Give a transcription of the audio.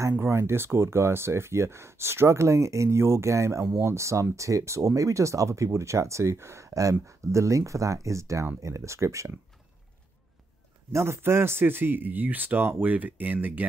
Angrind Discord, guys. So if you're struggling in your game and want some tips or maybe just other people to chat to, the link for that is down in the description. Now, the first city you start with in the game.